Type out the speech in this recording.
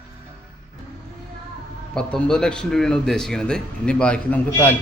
19 ലക്ഷം രൂപയാണ് ഉദ്ദേശിക്കുന്നത്. ഇനി ബാക്കി നമുക്ക്.